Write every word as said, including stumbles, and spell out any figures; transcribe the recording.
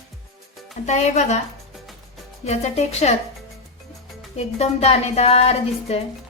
आता हे बघा, याचं टेक्स्चर एकदम दाणेदार दिसतंय.